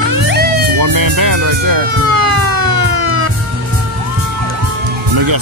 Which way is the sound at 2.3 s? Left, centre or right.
Right.